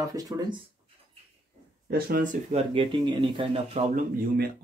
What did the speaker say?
Of students. Dear students, if you are getting any kind of problem, you may